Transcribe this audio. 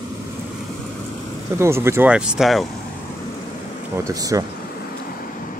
Это должен быть lifestyle. Вот и все.